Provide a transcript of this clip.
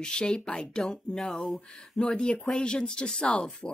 Shape I don't know, nor the equations to solve for.